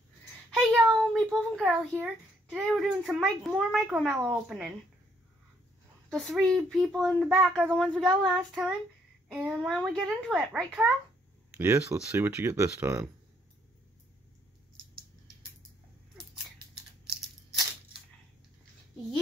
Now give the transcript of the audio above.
Hey y'all, Meeple and Girl here. Today we're doing some more Micromello opening. The three people in the back are the ones we got last time, and why don't we get into it, right, Carl? Yes, let's see what you get this time.